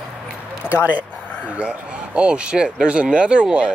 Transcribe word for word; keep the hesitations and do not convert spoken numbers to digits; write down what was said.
Got it. You got, oh shit, there's another one.